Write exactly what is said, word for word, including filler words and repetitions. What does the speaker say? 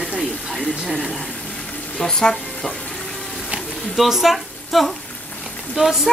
どさっとどさっとどさ。